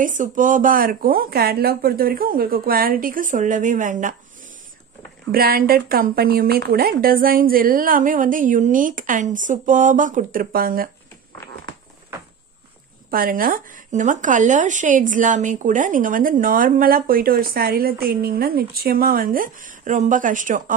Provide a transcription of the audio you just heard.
சூப்பர்பா இருக்கும். கேட்லாக் பொறுத்த வரைக்கும் உங்களுக்கு குவாலிட்டிக்கு சொல்லவே வேண்டாம். பிராண்டட் கம்பெனியுமே கூட டிசைன்ஸ் எல்லாமே வந்து யுனிக் அண்ட் சூப்பர்பா கொடுத்துருப்பாங்க. பாருங்க, இந்த மாதிரி கலர் ஷேட்ஸ் எல்லாமே கூட நீங்க வந்து நார்மலா போயிட்டு ஒரு சாரியில தேடினீங்கன்னா நிச்சயமா வந்து ரொம்ப கஷ்டம்.